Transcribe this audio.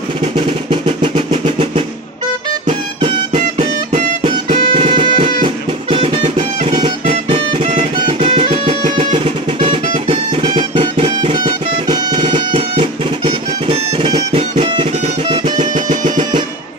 (no speech)